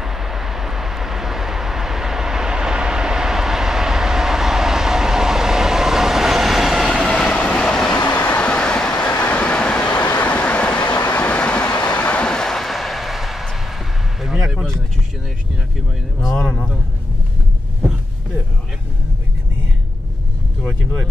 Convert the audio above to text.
Tady nějak končit. Znečištěný ještě nějakýma jinýma. No. Ty jo, pěkný. Ty vole, tím to je.